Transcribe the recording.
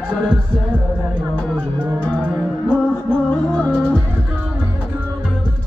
저는 새로 달려 우주로.